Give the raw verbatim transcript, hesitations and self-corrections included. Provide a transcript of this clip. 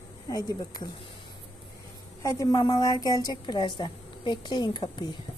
Hadi bakalım. Hadi mamalar gelecek birazdan. Bekleyin kapıyı.